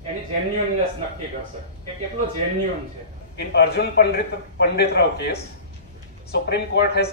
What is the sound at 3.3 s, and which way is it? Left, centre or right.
Speech, left.